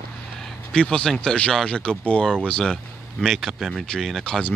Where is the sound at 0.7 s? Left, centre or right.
Centre.